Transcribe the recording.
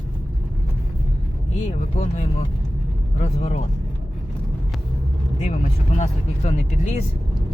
І виконуємо розворот. Дивимося, щоб у нас тут ніхто не підліз.